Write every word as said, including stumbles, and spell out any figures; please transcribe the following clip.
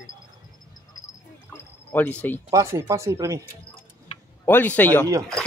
Olha isso aí. Passa aí, passa aí pra mim. Olha isso aí, aí ó.